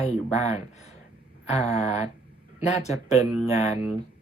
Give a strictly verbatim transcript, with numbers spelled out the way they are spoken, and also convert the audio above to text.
อยู่บ้าง อ่า น่าจะเป็นงาน